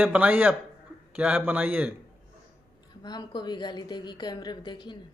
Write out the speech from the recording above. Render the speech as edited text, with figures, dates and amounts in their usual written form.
बनाइए आप, क्या है बनाइए। अब हमको भी गाली देगी, कैमरे पे देखी ना।